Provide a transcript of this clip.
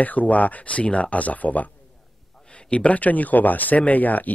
Ehrua, sina Azafova. I braća njihova Semeja i